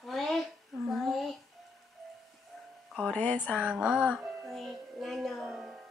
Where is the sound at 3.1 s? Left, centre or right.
Left.